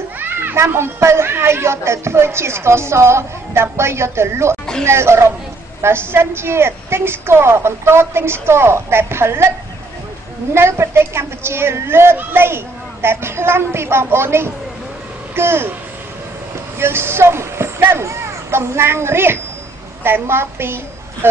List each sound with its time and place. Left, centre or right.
0.2 s a child's voice: right
10.5 s a child's voice: right
16.7 s a woman's voice: right